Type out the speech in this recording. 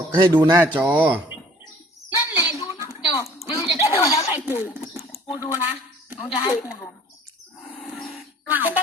ให้ดูหน้าจอ นั่นแหละดูหน้าจอดูจะ ก็ดูแล้วไงครู ครูดูนะหนูจะให้ครูดู อ้าว